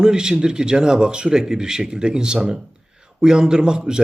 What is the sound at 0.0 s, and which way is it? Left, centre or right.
A man's voice, centre.